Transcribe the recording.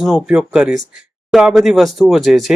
ઉપયોગ કરીશ. તો આ બધી વસ્તુઓ જે છે.